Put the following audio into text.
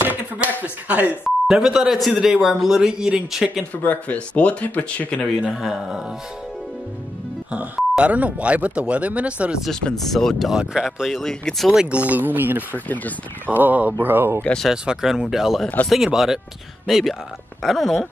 Chicken for breakfast, guys. Never thought I'd see the day where I'm literally eating chicken for breakfast. But what type of chicken are we going to have? Huh. I don't know why, but the weather in Minnesota's just been so dog crap lately. It's so gloomy and freaking just, oh, bro. Guys, I just fuck around and moved to LA. I was thinking about it. Maybe, I don't know.